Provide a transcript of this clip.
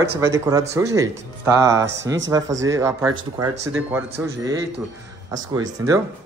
Você vai decorar do seu jeito. Tá assim, você vai fazer a parte do quarto, você decora do seu jeito, as coisas, entendeu?